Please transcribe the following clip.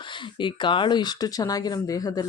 ಈ ಕಾಳು ಇಷ್ಟು ಚೆನ್ನಾಗಿ ನಮ್ಮ ದೇಹದಲ್ಲಿ.